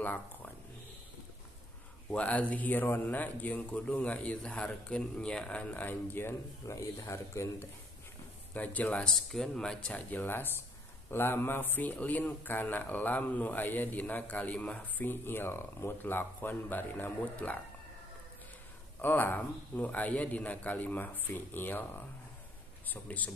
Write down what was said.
Lakon. Wa azhironna jeung kudu ngaizharkeun nyaan anjeun, ngaizharkeun teh ngajelaskeun maca jelas lama fi'lin kana lam nu aya dina kalimah fi'il mutlakon barina mutlak. Lam nu aya dina kalimah fi'il sok disebut.